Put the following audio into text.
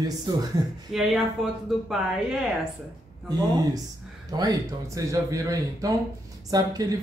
Isso. E aí a foto do pai é essa, tá bom? Isso. Então aí, então vocês já viram aí. Então, sabe que ele